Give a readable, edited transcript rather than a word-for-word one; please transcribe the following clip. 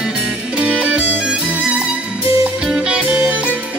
(no speech)